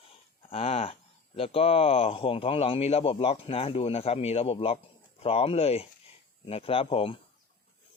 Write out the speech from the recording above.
แล้วก็ห่วงทองหลองมีระบบล็อกนะดูนะครับ มีระบบล็อกพร้อมเลย นะครับผม